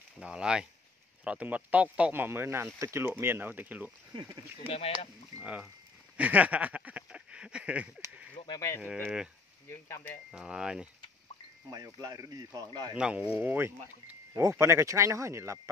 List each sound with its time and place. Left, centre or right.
0.2 s speech: centre
2.1 s speech: right
5.4 s speech: centre
6.1 s a sound: right
8.5 s speech: left
8.9 s speech: centre
9.7 s speech: left
10.3 s speech: centre
11.7 s speech: right
12.9 s speech: centre
13.4 s speech: right
14.4 s speech: right